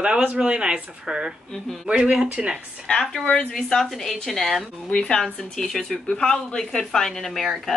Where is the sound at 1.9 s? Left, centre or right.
Centre.